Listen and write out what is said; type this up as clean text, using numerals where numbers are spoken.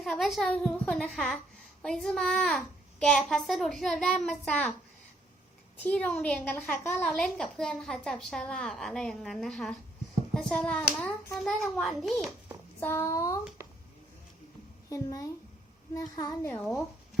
ค่ะแม่ชาวทุกคนนะคะ วันนี้จะมาแกะพัสดุที่เราได้มาจาก ที่โรงเรียนกันนะคะ ก็เราเล่นกับเพื่อนนะคะ จับฉลากอะไรอย่างนั้นนะคะ แต่ฉลากนะเราได้รางวัลที่2เห็นไหม นะคะ เดี๋ยว